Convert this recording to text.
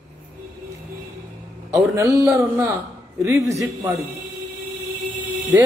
ಅವ್ರನ್ನೆಲ್ಲರನ್ನ revisit ಮಾಡಿದ್ದು.